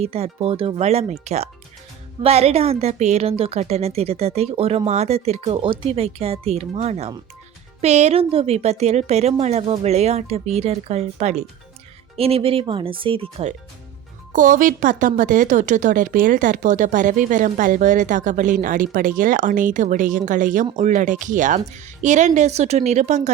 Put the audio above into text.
தற்போது வழமைக்க வருடாந்த பேருந்து கட்டண திருத்தத்தை ஒரு மாதத்திற்கு ஒத்திவைக்க தீர்மானம். பேருந்து விபத்தில் பெருமளவு விளையாட்டு வீரர்கள் பலி. இனி விரிவான செய்திகள். கோவிட்-19 தொற்று தொடர்பில் தற்போது பரவி வரும் பல்வேறு தகவலின் அடிப்படையில் அனைத்து விடயங்களையும் உள்ளடக்கிய இரண்டு சுற்று நிருபங்கள்.